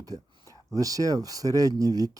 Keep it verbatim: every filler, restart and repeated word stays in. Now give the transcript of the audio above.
Лише в середні віки.